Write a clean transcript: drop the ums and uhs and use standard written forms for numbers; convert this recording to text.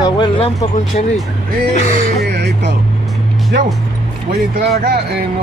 Buen Lampa con Chalí. Ahí está. Ya, pues, voy a instalar acá en.